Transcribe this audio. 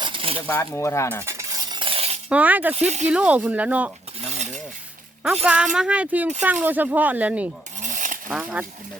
ซื้อจากบาทหมูกระทะนะ หอยก็10 กิโลพุ่นแล้วเนาะ กินน้ำหน่อยเด้อ เอาก็เอามาให้ทีมสร้างโดยเฉพาะแล้วนี่ เอากินได้